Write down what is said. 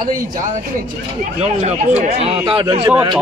这一家肯定精。羊肉有点不错啊，大家人。